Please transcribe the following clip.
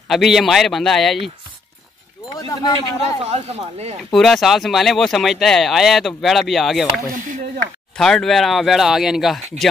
अभी ये माहिर बंदा आया जी, पूरा साल संभाले, वो समझता है। आया है तो वेड़ा भी आ गया वापस। थर्ड वेड़ा आ गया इनका।